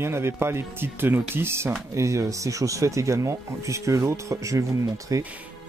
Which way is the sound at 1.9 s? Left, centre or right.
Right.